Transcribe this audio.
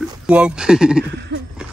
Wow.